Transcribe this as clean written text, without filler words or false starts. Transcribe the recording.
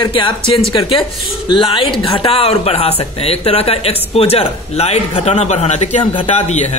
करके आप चेंज करके लाइट घटा और बढ़ा सकते हैं। एक तरह का एक्सपोजर, लाइट घटाना बढ़ाना। देखिए हम घटा दिए हैं।